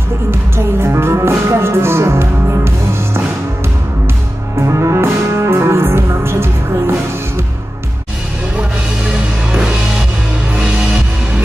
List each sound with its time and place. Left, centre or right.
0.3 s music: right
4.6 s music: right
10.5 s music: centre